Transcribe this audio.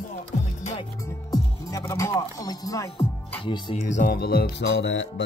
Used to use envelopes, all that, but.